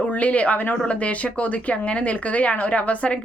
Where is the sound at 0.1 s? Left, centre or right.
Left.